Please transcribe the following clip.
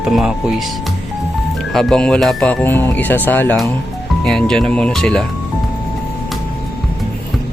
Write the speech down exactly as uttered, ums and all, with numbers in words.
Ito mga kuys. Habang wala pa akong isasalang, yan, dyan na muna sila.